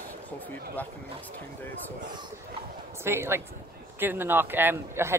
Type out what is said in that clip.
Hopefully be back in the next 10 days. So, like, given the knock, your head.